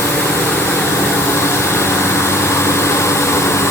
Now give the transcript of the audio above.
(no speech)